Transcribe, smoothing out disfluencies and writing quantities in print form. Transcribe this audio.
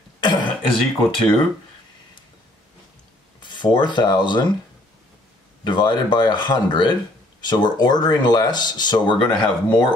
Is equal to 4,000 divided by 100. So we're ordering less, so we're going to have more